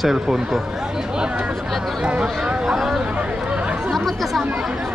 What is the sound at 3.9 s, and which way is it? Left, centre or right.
Chatter, centre.